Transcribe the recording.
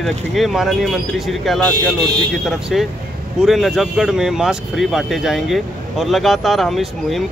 रखेंगे। माननीय मंत्री श्री कैलाश गहलोत जी की तरफ से पूरे नजफगढ़ में मास्क फ्री बांटे जाएंगे और लगातार हम इस मुहिम।